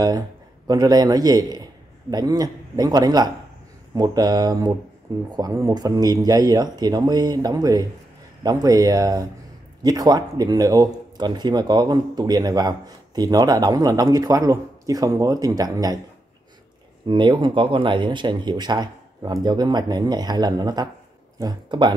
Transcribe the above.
Con relay nó dễ đánh nha, đánh qua đánh lại khoảng 1/1000 giây gì đó thì nó mới đóng về dứt khoát điểm NO. Còn khi mà có con tụ điện này vào thì nó đã đóng là đóng dứt khoát luôn, chứ không có tình trạng nhảy. Nếu không có con này thì nó sẽ hiểu sai, làm cho cái mạch này nó nhảy hai lần nó tắt. Rồi, các bạn.